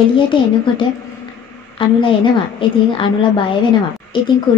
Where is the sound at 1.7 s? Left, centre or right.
Centre.